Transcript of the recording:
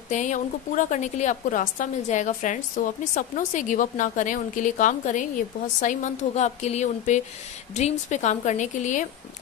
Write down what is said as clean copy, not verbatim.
हैं या उनको पूरा करने के लिए आपको रास्ता मिल जाएगा फ्रेंड्स। तो अपने सपनों से गिव अप ना करें, उनके लिए काम करें। ये बहुत सही मंथ होगा आपके लिए उन पे ड्रीम्स पे काम करने के लिए।